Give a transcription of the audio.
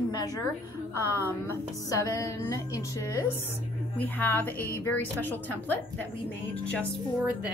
Measure 7 inches. We have a very special template that we made just for this.